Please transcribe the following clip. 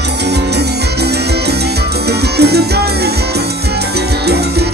(no speech)